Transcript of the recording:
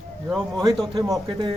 جدوں موہت اوتھے موقعے تے۔